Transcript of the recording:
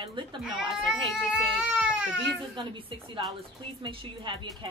I let them know, I said, hey, listen, the visa is going to be $60. Please make sure you have your cash.